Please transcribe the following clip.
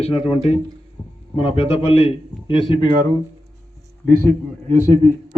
చేసినటువంటి మన పెద్దపల్లి ఏసీపీ గారు, ఏసీపీ.